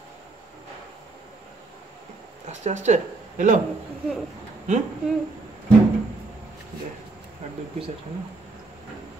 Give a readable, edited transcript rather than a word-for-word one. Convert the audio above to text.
আসছে আসছে, এলো। হুম, আর দুই পিস আছে না।